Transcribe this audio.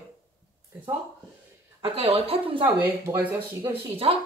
그래서 아까 영어의 팔품사 외에 뭐가 있어요? 시작.